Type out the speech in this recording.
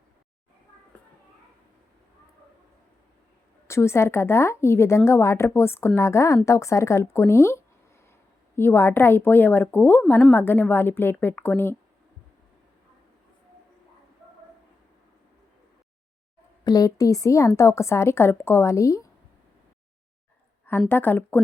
చూశారు కదా, ఈ విధంగా వాటర్ పోసుకున్నాక అంతా ఒకసారి కలుపుకొని ఈ వాటర్ అయిపోయే వరకు మనం మగ్గనివ్వాలి ప్లేట్ పెట్టుకొని. ప్లేట్ తీసి అంతా ఒకసారి కలుపుకోవాలి. అంతా కలుపుకున్న.